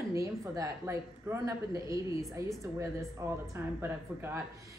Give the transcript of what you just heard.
Name for that. Like growing up in the 80s, I used to wear this all the time, but I forgot.